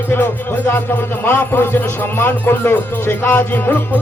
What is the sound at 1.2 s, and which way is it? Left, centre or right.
Music, left.